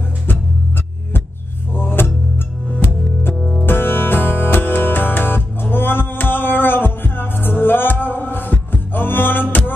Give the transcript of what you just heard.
Years before. I want a lover I don't have to love. I want a girl.